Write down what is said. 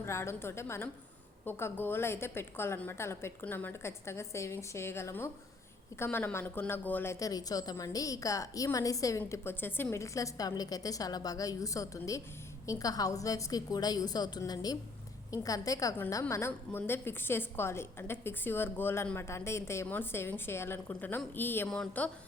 రావడంతో మనం ఒక గోల్ అయితే పెట్టుకోవాలన్నమాట. అలా పెట్టుకున్నామంటే ఖచ్చితంగా సేవింగ్స్ చేయగలము. ఇక మనం అనుకున్న గోల్ అయితే రీచ్ అవుతామండి. ఇక ఈ money saving tip వచ్చేసి మిడిల్ క్లాస్ ఫ్యామిలీకి అయితే చాలా బాగా యూస్ అవుతుంది. ఇంకా హౌస్ వైఫ్స్కి కూడా యూస్ అవుతుందండి. ఇంకా అంతేకాకుండా మనం ముందే ఫిక్స్ చేసుకోవాలి, అంటే fix your goal అనమాట. అంటే ఇంత అమౌంట్ సేవింగ్స్ చేయాలనుకుంటున్నాం, ఈ అమౌంట్తో.